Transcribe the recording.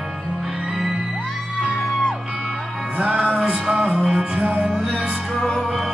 As all the kindness goes.